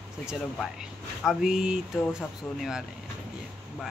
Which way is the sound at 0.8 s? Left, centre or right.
Centre.